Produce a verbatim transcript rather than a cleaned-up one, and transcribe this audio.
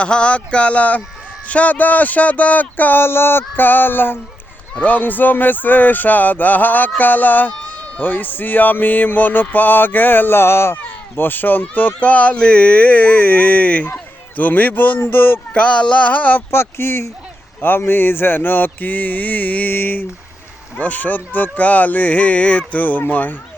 কালা, সাদা সাদা কালা কালা, রং জমেছে সাদা কালা, হইছি আমি মন পাগেলা বসন্তকালে। তুমি বন্ধু কালা পাখি, আমি যেন কি, বসন্তকালে তোমায়।